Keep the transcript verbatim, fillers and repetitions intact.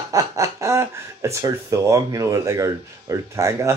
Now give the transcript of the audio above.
It's her thong, you know, like her, her tanga.